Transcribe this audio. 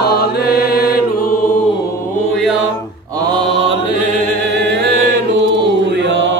Aleluia, aleluia.